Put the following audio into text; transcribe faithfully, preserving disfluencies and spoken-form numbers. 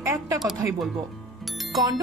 একটা কথাই বলবো, কন্ডম।